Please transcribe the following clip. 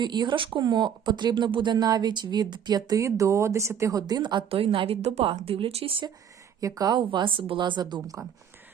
Іграшку потрібно буде навіть від 5 до 10 годин, а то й навіть доба, дивлячись, яка у вас була задумка.